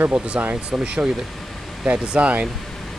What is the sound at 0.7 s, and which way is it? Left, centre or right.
Speech, right.